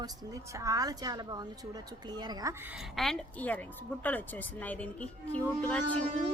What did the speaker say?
వస్తుంది. చాలా చాలా బాగుంది, చూడొచ్చు క్లియర్గా. And ear rings బుట్టలు వచ్చేస్తున్నాయి దీనికి క్యూట్గా. చిన్న.